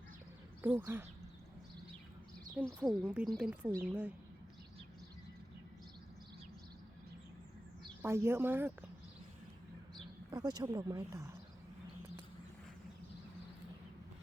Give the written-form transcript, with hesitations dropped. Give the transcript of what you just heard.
ดูค่ะ เป็นฝูงบินเป็นฝูงเลย ไปเยอะมาก แล้วก็ชมดอกไม้ต่อ